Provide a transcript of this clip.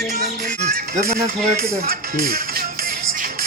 দেন দেন, সবাই একটু দেন।